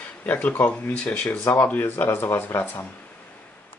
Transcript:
Jak tylko misja się załaduje, zaraz do Was wracam.